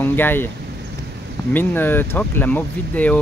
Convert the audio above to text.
Ngày. Mình talk là một video.